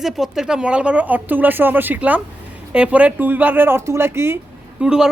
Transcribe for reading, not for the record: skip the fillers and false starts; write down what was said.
যে প্রত্যেকটা মডাল ভার্বের অর্থগুলো সহ আমরা শিখলাম। এরপরে টু বি ভার্বের অর্থগুলো কি, টু do.